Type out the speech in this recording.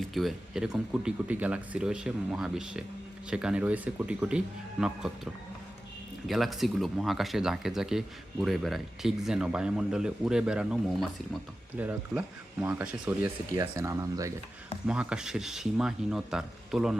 Way, এরকম crore crore Galaxy রয়েছে মহাবিশ্বে। সেখানে রয়েছে কোটি কোটি নক্ষত্র। গ্যালাক্সিগুলো মহাকাশে ঝাঁকে ঝাঁকে ঘুরে বেড়ায়, ঠিক যেন বায়ুমণ্ডলে উড়ে বেড়ানো মৌমাছির মতো। তাহলে এরাগুলো মহাকাশে ছড়িয়ে ছিটিয়ে আছে নানান জায়গায়। মহাকাশের সীমাহীনতার তুলনা।